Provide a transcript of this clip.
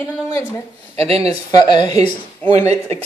Get in the lens, man. And then his when it